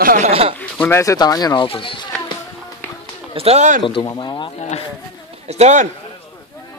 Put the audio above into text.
Una de ese tamaño no, pues. Esteban. Con tu mamá. Esteban.